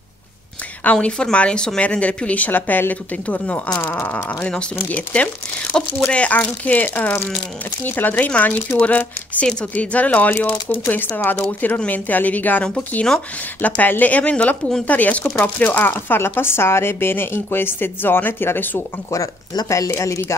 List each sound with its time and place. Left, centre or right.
1.0 s speech: centre
3.8 s speech: left
4.1 s speech: left
12.6 s speech: centre
13.6 s speech: left
20.0 s speech: left